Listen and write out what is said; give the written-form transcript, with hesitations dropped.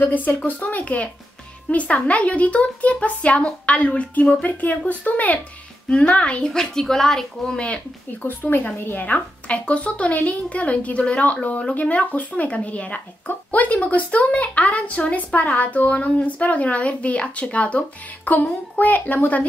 Credo che sia il costume che mi sta meglio di tutti e passiamo all'ultimo, perché è un costume mai particolare come il costume cameriera. Ecco, sotto nei link lo intitolerò, lo chiamerò costume cameriera, ecco. Ultimo costume, arancione sparato, spero di non avervi accecato. Comunque la mutandina